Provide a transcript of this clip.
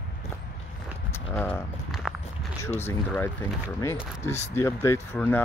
choosing the right thing for me. This is the update for now.